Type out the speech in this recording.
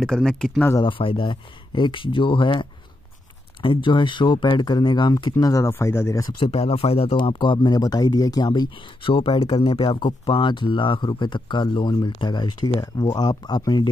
करना कितना ज़्यादा फ़ायदा है। एक जो है शॉप ऐड करने का हम कितना ज़्यादा फ़ायदा दे रहे हैं। सबसे पहला फ़ायदा तो आपको आप मैंने बता ही दिया कि हाँ भाई शॉप ऐड करने पे आपको 5 लाख रुपए तक का लोन मिलता है गाइस, ठीक है। वो आप अपनी।